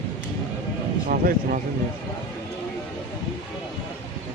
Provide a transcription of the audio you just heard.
মাছ আছে, মাছ নিয়ে।